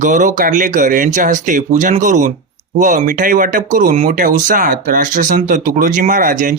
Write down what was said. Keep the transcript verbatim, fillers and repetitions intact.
गौरव कार्लेकर यांच्या हस्ते पूजन करून व मिठाई वाटप करून मोठ्या उत्साहात राष्ट्रसंत तुकडोजी महाराज यांच्या.